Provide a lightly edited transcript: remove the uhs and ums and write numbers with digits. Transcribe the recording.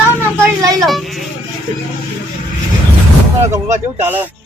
આમ કરીને લઈ લઉં. ગમવા જેવું ચાલે.